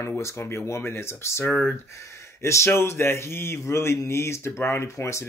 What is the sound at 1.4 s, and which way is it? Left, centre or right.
Speech, left.